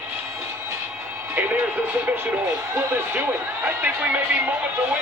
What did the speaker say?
And there's the submission hold. Will this do it? I think we may be moments away.